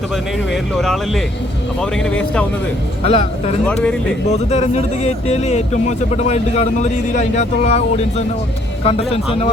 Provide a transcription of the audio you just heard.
17 പേരിൽ ഒരാളല്ലേ? അപ്പൊ അവരെങ്ങനെ വേസ്റ്റ് ആവുന്നത്? അല്ല, ഒരുപാട് പേരില്ലേ? ബിഗ് ബോസ് തെരഞ്ഞെടുത്ത് കയറ്റിയതിൽ ഏറ്റവും മോശപ്പെട്ട വൈൽഡ് കാർഡ് എന്നുള്ള രീതിയിൽ അതിന്റെ അകത്തുള്ള ഓഡിയൻസ് തന്നെ, കണ്ടസ്റ്റൻസ് തന്നെ.